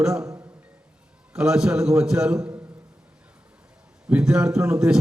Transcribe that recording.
కూడా కళాశాలకు వచ్చారు. విద్యార్థులను ఉద్దేశించి.